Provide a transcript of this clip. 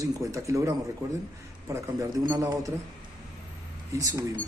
50 kilogramos, recuerden, para cambiar de una a la otra y subimos.